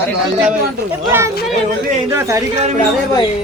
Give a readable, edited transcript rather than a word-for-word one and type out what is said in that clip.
ఏంద్రా సరిగ్గా? అదే.